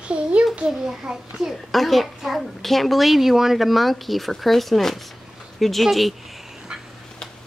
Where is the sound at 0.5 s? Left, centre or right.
Centre.